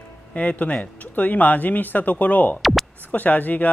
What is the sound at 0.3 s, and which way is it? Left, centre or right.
Speech, left.